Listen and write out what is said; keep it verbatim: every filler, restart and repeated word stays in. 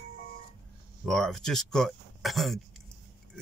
Right, I've just got.